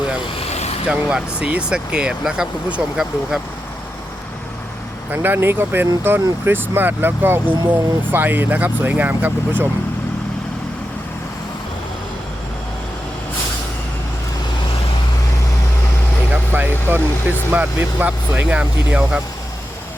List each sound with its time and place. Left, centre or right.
0.9 s speech: centre
5.1 s speech: right
16.5 s vehicle: right
17.5 s speech: right